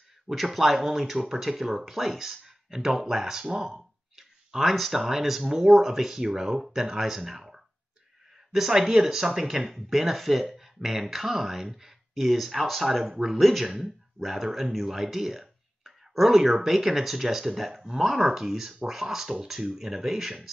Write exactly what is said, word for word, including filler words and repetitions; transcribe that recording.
which apply only to a particular place and don't last long. Einstein is more of a hero than Eisenhower. This idea that something can benefit mankind is, outside of religion, rather a new idea. Earlier, Bacon had suggested that monarchies were hostile to innovations.